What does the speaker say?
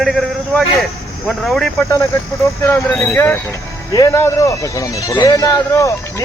ಕನ್ನಡಿಗರ ವಿರುದ್ಧವಾಗಿ ಒಂದು ರೌಡಿ ಪಟ್ಟಣ ಕಟ್ಬಿಟ್ಟು ಹೋಗ್ತೀರಾ ಅಂದ್ರೆ ನಿಮ್ಗೆ ಏನಾದ್ರೂ.